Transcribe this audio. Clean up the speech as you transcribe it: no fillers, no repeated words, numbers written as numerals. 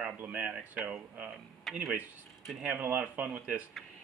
Problematic. So anyways, just been having a lot of fun with this.